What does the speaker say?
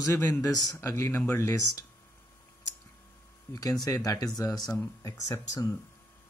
In this ugly number list, you can say that is some exception.